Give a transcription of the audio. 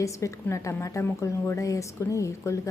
వేసి పెట్టుకున్న టమాటా ముక్కలను కూడా వేసుకుని ఈక్వల్గా.